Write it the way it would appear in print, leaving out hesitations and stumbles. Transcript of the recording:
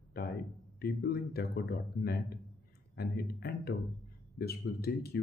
Type tplinkdeco.net and hit enter. This will take you